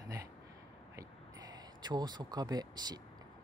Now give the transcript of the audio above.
ね。はい、長宗我部氏。